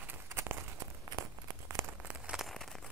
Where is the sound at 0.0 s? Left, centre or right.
Right.